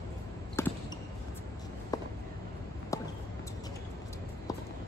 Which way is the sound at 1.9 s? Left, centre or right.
Centre.